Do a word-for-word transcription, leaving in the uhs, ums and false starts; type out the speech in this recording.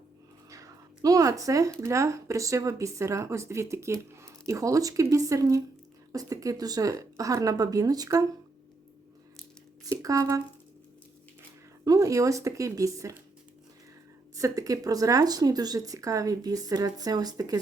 Ну, а це для пришива бісера. Ось дві такі іголочки бісерні. Ось така дуже гарна бабіночка. Цікава. Ну, і ось такий бісер. Це такий прозрачний, дуже цікавий бісер. А це ось такий.